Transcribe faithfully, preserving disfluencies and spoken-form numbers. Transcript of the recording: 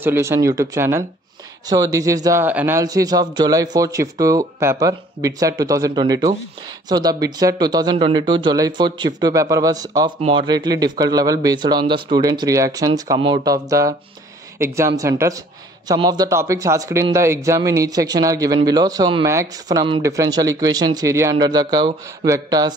Solution YouTube channel. So this is the analysis of July fourth shift two paper BITSAT two thousand twenty-two. So the BITSAT two thousand twenty-two July fourth shift two paper was of moderately difficult level based on the students' reactions come out of the exam centers. Some of the topics asked in the exam in each section are given below. So maths from differential equations, area under the curve, vectors,